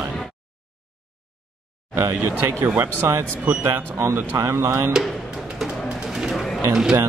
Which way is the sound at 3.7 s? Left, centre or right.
Right.